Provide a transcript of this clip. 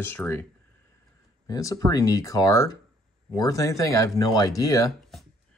History. I mean, it's a pretty neat card. Worth anything? I have no idea.